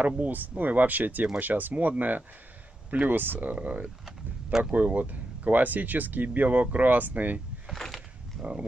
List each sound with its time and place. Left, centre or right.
0.2 s speech: right
3.5 s speech: right
4.0 s a sound: centre
4.7 s speech: right
7.7 s a sound: centre
8.4 s speech: right